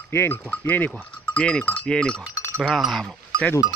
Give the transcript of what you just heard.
Vieni qua, vieni qua, vieni qua, vieni qua. Bravo, seduto.